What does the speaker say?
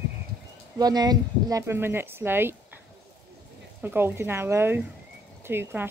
Running 11 minutes late. The Golden Arrow to Crash.